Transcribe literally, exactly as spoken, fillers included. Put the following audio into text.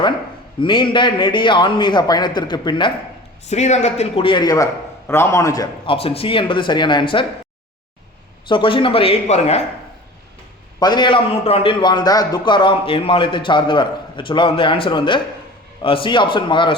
நீண்ட நெடிய ஆன்மீக பயணத்திற்கு பின்னர் ஸ்ரீரங்கத்தில் குடியேறியவர் ராமானுஜர். ஆப்ஷன் சி என்பது சரியான answer. So question number eight பாருங்க. பதினேழாம் நூற்றாண்டில் வாழ்ந்த துக்காராம் எம்மாநிலத்தை சார்ந்தவர்? ஆக்சுவலாக வந்து ஆன்சர் வந்து சி ஆப்ஷன், மகாராஷ்டிரா.